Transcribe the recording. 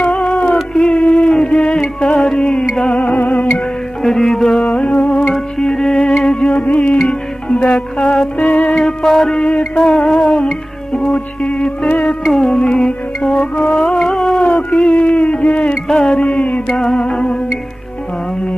কি যে তারি দাম। হৃদয় ছিঁড়ে যদি দেখাতে পারিতাম, বুঝিতে তুমি ওগো কি যে তারি দাম। আমি।